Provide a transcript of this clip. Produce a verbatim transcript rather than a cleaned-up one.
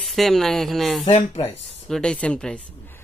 Same না এখানে? Same price, দুটাই সেম প্রাইস।